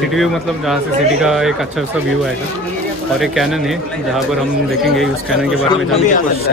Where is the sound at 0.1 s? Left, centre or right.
Centre.